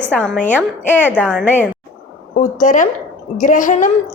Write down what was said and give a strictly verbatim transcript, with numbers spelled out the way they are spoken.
സമയം ഏതാണ്? ഉത്തരം: ഗ്രഹണം.